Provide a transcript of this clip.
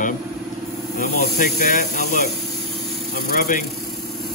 And I'm going to take that. Now look, I'm rubbing.